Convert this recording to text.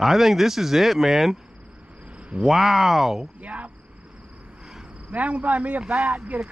I think this is it, man. Wow. Yeah. Man, I'm gonna buy me a bat, get a